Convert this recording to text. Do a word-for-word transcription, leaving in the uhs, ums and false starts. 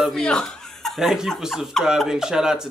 Love you. Thank you for subscribing. Shout out to